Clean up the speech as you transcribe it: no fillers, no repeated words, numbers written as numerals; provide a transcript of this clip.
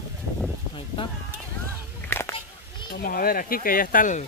Ahí está. Vamos a ver aquí que ya está el